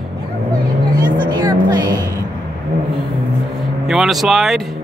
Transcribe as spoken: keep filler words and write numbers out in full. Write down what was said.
Airplane! There is an airplane. You want to slide?